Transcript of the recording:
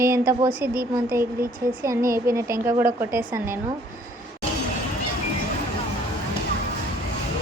ఎంత పోసి దీపం అంతా ఎగిరిచ్చేసి అన్నీ అయిపోయినాయి. టెంకాయ కూడా కొట్టేసాను నేను.